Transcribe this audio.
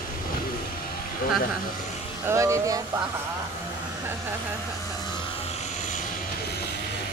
Udah. Oh, ini dia. Paha.